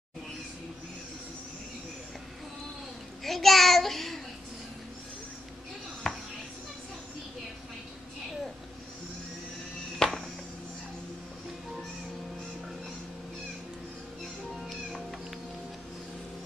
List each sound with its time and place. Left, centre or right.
3.3 s a child's voice: centre
6.0 s a sound: centre
9.9 s music: centre
14.7 s music: centre